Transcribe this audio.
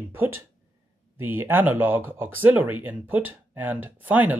Input, the analog auxiliary input, and finally